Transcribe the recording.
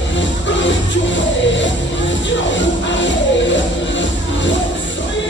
Gonna make you pay. You know who I am.